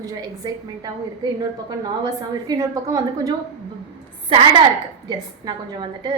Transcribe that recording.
கொஞ்சம் எக்ஸைட்மெண்ட்டாகவும் இருக்குது, இன்னொரு பக்கம் நர்வஸாகவும் இருக்குது, இன்னொரு பக்கம் வந்து கொஞ்சம் சேடாக இருக்குது. எஸ், நான் கொஞ்சம் வந்துட்டு.